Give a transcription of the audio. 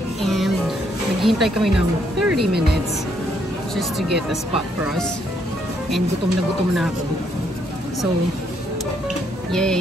And naghihintay kami ng 30 minutes just to get a spot for us. And gutom na gutom na ako. So, yay!